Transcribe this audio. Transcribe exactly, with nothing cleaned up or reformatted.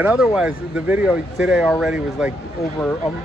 And otherwise, the video today already was like over um,